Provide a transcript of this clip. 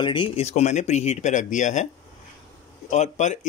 Already इसको मैंने pre heat पे रख दिया है और पर।